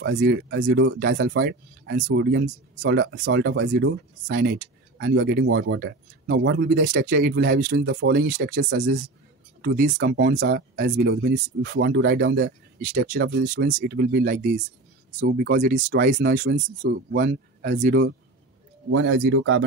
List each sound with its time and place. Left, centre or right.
0.0 s speech: right
18.9 s speech: right